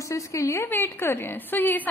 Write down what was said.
के लिए वेट कर रहे हैं। सो ये।